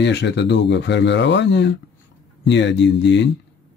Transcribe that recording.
Конечно, это долгое формирование, не один день.